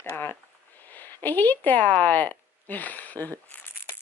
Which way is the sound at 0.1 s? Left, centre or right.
Left.